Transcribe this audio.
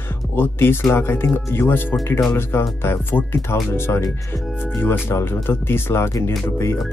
वो 30 lakh I think US $40 का होता है, 40,000 sorry US dollar में, तो 30 लाख इंडियन रुपये।